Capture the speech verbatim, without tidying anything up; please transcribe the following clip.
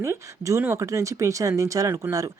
June ఒకటి నుంచి pension అందించాలనుకున్నారు.